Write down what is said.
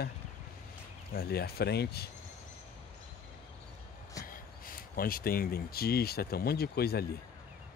Ali à frente. Onde tem dentista, tem um monte de coisa ali.